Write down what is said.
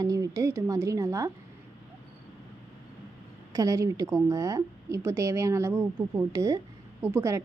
தண்ணி விட்டு இது மாதிரி நல்லா கிளறி விட்டுக்கோங்க. இப்போ தேவையான அளவு உப்பு போட்டு, உப்பு கரெக்டாக.